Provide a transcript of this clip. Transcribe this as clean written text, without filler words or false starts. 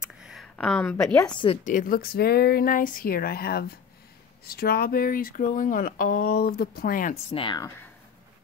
But yes, it looks very nice here. I have strawberries growing on all of the plants now.